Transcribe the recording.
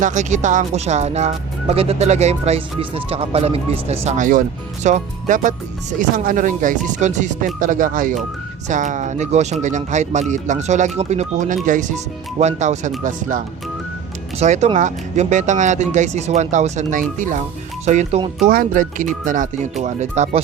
Nakikitaan ko siya na maganda talaga yung fries business tsaka palamig business sa ngayon. So, dapat sa isang ano rin guys, is consistent talaga kayo sa negosyong ganyan kahit maliit lang. So, lagi kong pinupuhunan guys is 1,000 plus lang. So, ito nga, yung benta nga natin guys is 1,090 lang. So, yung 200, kinip na natin yung 200. Tapos,